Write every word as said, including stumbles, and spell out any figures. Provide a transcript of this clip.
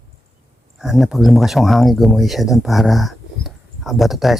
Ano, pag lumakas yung hangin, gumuwi siya doon para abato tayo.